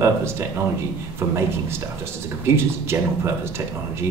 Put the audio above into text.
Purpose technology for making stuff, just as a computer's general purpose technology.